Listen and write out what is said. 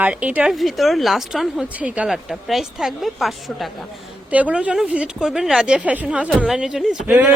আর এটার ভিতর last on হচ্ছে এই কালারটা, প্রাইস থাকবে 500 টাকা। তো এগুলোর জন্য ভিজিট করবেন রাদিয়া ফ্যাশন হাউস। অনলাইনের জন্য।